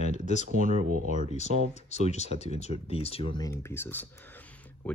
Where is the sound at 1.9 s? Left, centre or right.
Left; by 4.1 s centre.